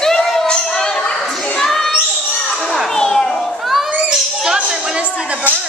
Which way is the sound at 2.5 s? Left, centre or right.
Centre.